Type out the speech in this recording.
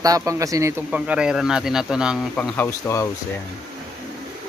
Tapang kasi nitong pangkarera natin na to ng pang house to house. Ayan.